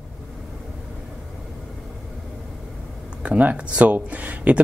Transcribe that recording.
Connect. So it